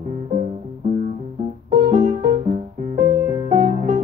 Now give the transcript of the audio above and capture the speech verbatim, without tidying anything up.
(no speech)